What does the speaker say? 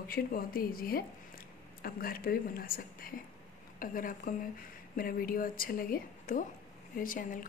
Worksheet बहुत ही easy है, आप घर पे भी बना सकते हैं। अगर आपको मेरा वीडियो अच्छा लगे तो मेरे चैनल।